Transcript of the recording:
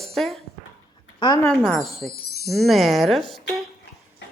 Ананасик не росте.